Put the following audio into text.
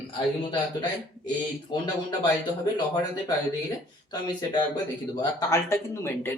আজকের মতো এতটাই। এই কোনটা কোনটা বাজাতে হবে লহরাতে বাজাতে গেলে, তো আমি সেটা একবার দেখিয়ে দেবো। আর তালটা কিন্তু মেনটেন।